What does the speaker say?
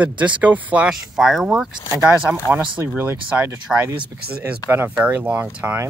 The Disco Flash Fireworks. And guys, I'm honestly really excited to try these because it has been a very long time.